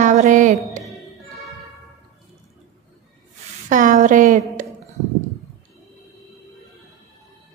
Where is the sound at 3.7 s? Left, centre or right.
Right.